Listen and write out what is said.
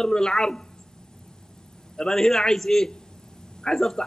من العرض. طب أنا هنا عايز إيه؟ عايز افتح.